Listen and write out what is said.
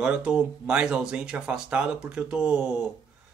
Agora eu tô mais ausente e afastado porque eu tô.